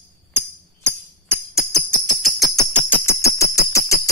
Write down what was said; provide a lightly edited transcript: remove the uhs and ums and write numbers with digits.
(no speech)